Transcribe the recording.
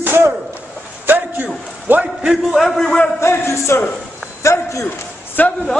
Sir. Thank you. White people everywhere, thank you, sir. Thank you. 700.